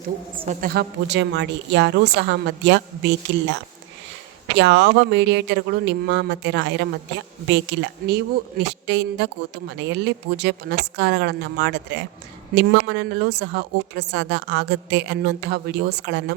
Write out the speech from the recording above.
ಸ್ವತಃ ಪೂಜೆ ಮಾಡಿ, ಯಾರೂ ಸಹ ಮಧ್ಯ ಬೇಕಿಲ್ಲ. ಯಾವ ಮೀಡಿಯೇಟರ್ಗಳು ನಿಮ್ಮ ಮತ್ತು ರಾಯರ ಮಧ್ಯ ಬೇಕಿಲ್ಲ. ನೀವು ನಿಷ್ಠೆಯಿಂದ ಕೂತು ಮನೆಯಲ್ಲಿ ಪೂಜೆ ಪುನಸ್ಕಾರಗಳನ್ನು ಮಾಡಿದ್ರೆ ನಿಮ್ಮ ಮನೆಯಲ್ಲೂ ಸಹ ಹೂ ಪ್ರಸಾದ ಆಗುತ್ತೆ ಅನ್ನುವಂತಹ ವಿಡಿಯೋಸ್ಗಳನ್ನು.